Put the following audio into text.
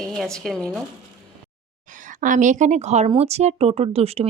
এই আজকের মেনু। আমি এখানে ঘর মুছি আর টোটোর দুষ্টুমি।